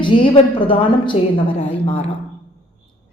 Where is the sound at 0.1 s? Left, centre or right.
Left.